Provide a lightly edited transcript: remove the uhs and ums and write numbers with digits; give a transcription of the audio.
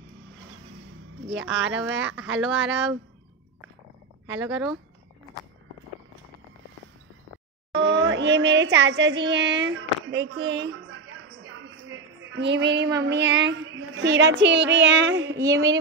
ये आरव है। Hello Aarav, hello करो। तो ये मेरे चाचा जी हैं, देखिए। ये मेरी मम्मी है, खीरा छील रही है। ये मेरी।